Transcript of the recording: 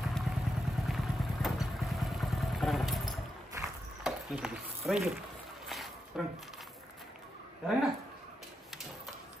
ഇറങ്ങടാ. ഇറങ്ങിക്കോ. ഇറങ്ങടാ.